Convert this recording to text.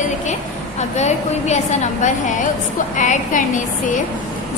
देखें, अगर कोई भी ऐसा नंबर है उसको ऐड करने से।